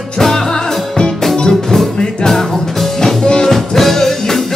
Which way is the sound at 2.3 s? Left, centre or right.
Centre.